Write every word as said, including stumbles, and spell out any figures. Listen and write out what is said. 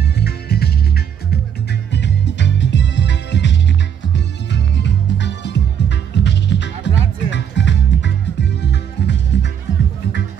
(no speech)